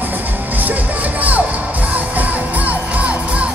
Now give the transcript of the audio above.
Chicago! Hey, hey, hey, hey, hey!